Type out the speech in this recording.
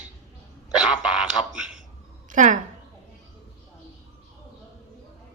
ไปหาปลาครับ ค่ะ